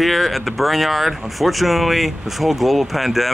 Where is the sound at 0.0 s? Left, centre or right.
Centre.